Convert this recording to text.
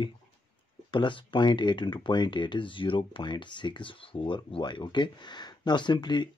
Plus 0.8 into 0.8 is 0.64 y. Okay, now simply